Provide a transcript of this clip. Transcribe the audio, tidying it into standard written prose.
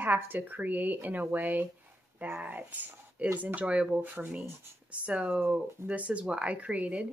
Have to create in a way that is enjoyable for me. So this is what I created.